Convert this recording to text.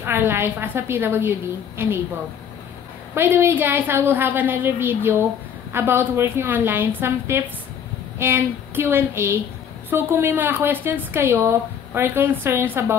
Our life as a PWD enabled. By the way guys, I will have another video about working online, some tips and Q&A. So kung may mga questions kayo or concerns about